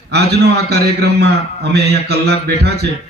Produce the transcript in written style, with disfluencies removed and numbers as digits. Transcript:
આજનો આ કાર્યક્રમમાં અમે અહીંયા કલાક બેઠા છે.